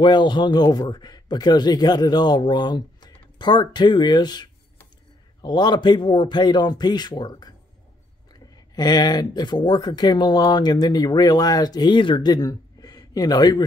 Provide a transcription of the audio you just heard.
Well hungover because he got it all wrong. Part two is a lot of people were paid on piecework. And if a worker came along and then he realized he either didn't, you know, he was